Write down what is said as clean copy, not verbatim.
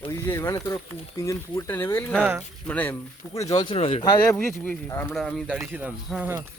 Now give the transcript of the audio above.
ওই যে মানে তোরা তিনজন পুকুরটা নেমে গেলি না, মানে পুকুরে জল ছিল না যেটা। হ্যাঁ, বুঝেছি বুঝেছি। আর আমি দাঁড়িয়েছিলাম। হ্যাঁ হ্যাঁ।